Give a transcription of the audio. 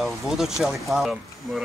U buduće, ali hvala. Moram.